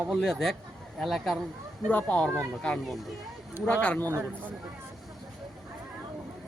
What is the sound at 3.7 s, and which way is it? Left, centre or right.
Speech, centre.